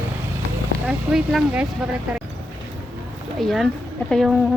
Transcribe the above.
Guys, wait lang guys, babalik tayo. So, ayan. Ito yung